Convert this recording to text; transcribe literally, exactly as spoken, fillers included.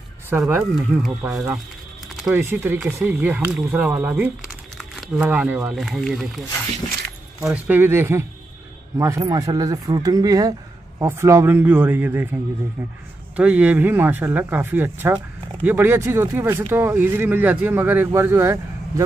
Survive नहीं हो पाएगा। तो इसी तरीके से ये हम दूसरा वाला भी लगाने वाले हैं, ये देखिएगा। और इस पर भी देखें माशा माशाल्लाह से फ्रूटिंग भी है और फ्लावरिंग भी हो रही है, देखें ये देखें। तो ये भी माशाल्लाह काफ़ी अच्छा, ये बढ़िया चीज़ होती है, वैसे तो इजीली मिल जाती है, मगर एक बार जो है जब।